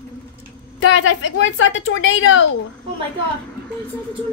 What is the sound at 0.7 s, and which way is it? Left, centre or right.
A woman's voice, left.